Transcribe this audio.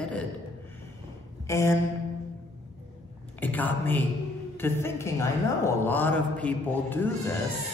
And it got me to thinking, I know a lot of people do this.